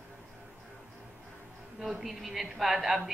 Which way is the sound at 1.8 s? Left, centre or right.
Centre.